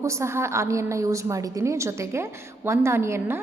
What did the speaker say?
ಸಹ ಆನಿಯನ್ನ ಯೂಸ್ ಮಾಡಿದ್ದೀನಿ. ಜೊತೆಗೆ ಒಂದು ಆನಿಯನ್ನ.